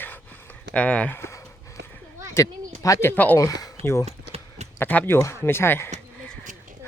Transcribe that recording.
เจ็ดพระเจ็ดพระองค์อยู่ ประทับอยู่ไม่ใช่